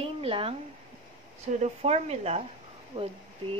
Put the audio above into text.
Same lang. So the formula would be